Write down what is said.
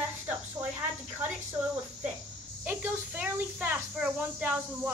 Messed up, so I had to cut it so it would fit. It goes fairly fast for a 1,000 watt.